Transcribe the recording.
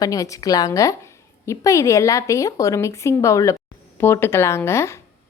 பண்ணி வச்சுக்கலாங்க. இப்போ இது எல்லாத்தையும் ஒரு மிக்சிங் பவுலில் போட்டுக்கலாங்க.